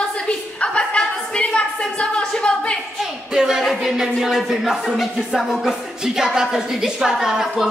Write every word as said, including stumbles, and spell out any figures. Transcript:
Se víc a pak táta s Minimaxem zavlažoval byt. Tyhle ryby neměly by maso mít samou kost, říká táta vždy, když chvátá.